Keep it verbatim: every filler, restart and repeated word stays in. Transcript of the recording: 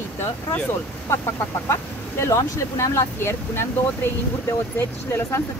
Rasol. Pac, pac, pac, pac, pac. Le luam și le puneam la fiert, puneam două, trei linguri de oțet și le lăsam să